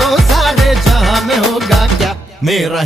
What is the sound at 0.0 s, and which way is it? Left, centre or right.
Music, centre.